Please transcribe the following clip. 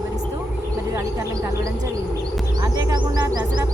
వివరిస్తూ మరి అధికారులను కలవడం జరిగింది. అంతేకాకుండా దసరా.